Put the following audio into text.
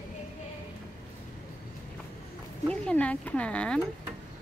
You cannot climb.